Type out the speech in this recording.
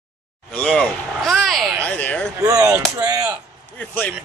Hello. Hi. Hi there. We're Ultreia. We play.